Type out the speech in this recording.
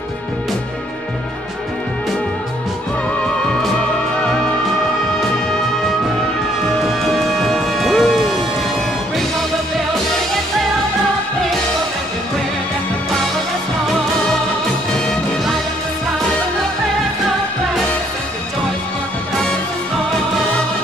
Ring all the bells, ring and tell the people everywhere that the power has come. Light up the sky with the prayers of gladness and rejoice for the darkness is gone.